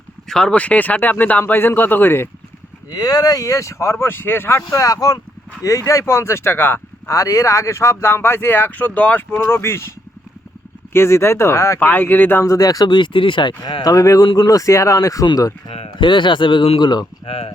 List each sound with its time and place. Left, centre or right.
0.3 s speech: centre
0.5 s speech: left
2.9 s speech: left
4.8 s speech: left
7.1 s speech: left
9.4 s speech: left
10.9 s speech: left
11.8 s speech: left
12.5 s speech: left
13.9 s speech: left
15.3 s speech: left
16.8 s speech: left